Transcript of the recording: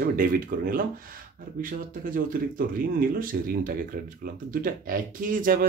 Debit করে নিলাম, আর 20,000 টাকা যে অতিরিক্ত ঋণ নিল সেই ঋণটাকে ক্রেডিট করলাম। তো দুইটা একই যাবে।